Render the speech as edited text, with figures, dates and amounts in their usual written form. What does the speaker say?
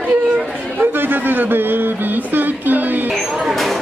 I think this is a baby. Thank you.